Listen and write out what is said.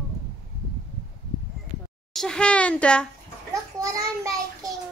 Hand. Look what I'm making.